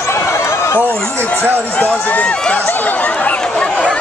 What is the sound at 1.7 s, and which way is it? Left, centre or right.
Speech, left.